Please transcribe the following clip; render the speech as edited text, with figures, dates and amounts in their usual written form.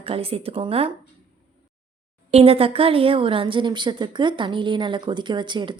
தக்காளி சேர்த்துக்கோங்க. இந்த தக்காளியை ஒரு 5 நிமிஷத்துக்கு தண்ணியிலேயே நல்லா கொதிக்க வச்சு எடுத்து.